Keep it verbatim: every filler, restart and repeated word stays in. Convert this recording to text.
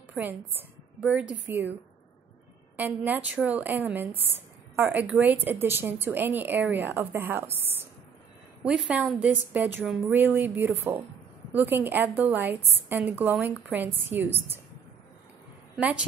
Print, bird view, and natural elements are a great addition to any area of the house. We found this bedroom really beautiful, looking at the lights and glowing prints used. Matching.